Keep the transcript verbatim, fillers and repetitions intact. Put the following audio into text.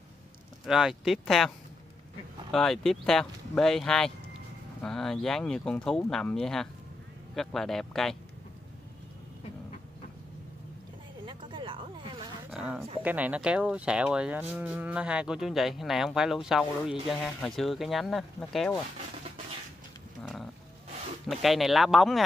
Rồi tiếp theo. Rồi tiếp theo bê hai. À, dáng như con thú nằm vậy ha. Rất là đẹp cây. Cái này thì nó có cái lỗ nè mà không à, cái này nó kéo sẹo rồi nó hai cô chú anh chị, cái này không phải lũ sâu lũ gì chứ ha, hồi xưa cái nhánh đó nó kéo rồi. À, cây này lá bóng nha.